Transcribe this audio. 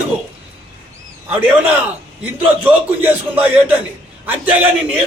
ఆవిడ ఏమైనా ఇంట్లో జోక్యం చేసుకుందా ఏటని, అంతేగాని నీ.